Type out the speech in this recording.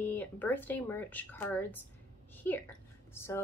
The birthday merch cards here. So